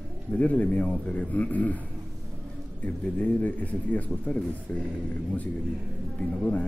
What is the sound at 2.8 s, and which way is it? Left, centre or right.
Speech, left.